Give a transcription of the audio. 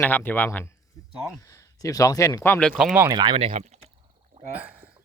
นะครับที่ว่ามัน 12 12 เส้นความลึกของม่องนี่หลายมันเลยครับ ก็